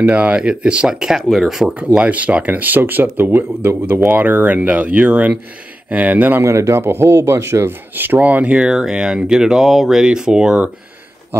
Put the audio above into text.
And it's like cat litter for livestock, and it soaks up the water and urine. And then I'm going to dump a whole bunch of straw in here and get it all ready for